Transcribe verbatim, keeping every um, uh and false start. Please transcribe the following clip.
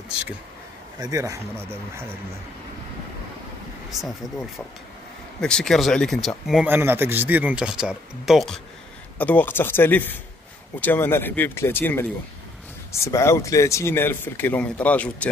الشكل. هذه راه حمراء دابا بحال هاد اللون. صافي، هذا هو الفرق. داكشي كيرجع ليك انت. المهم أنا نعطيك جديد وانت اختار. الذوق اذواق تختلف. وثمنها الحبيب ثلاثين مليون، سبعة وثلاثين الف في ال kilométrage.